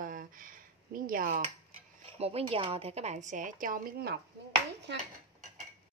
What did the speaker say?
Miếng giò, một miếng giò thì các bạn sẽ cho miếng mọc, miếng tiết ha.